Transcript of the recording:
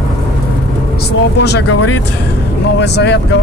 Слово Божие говорит, Новый Завет.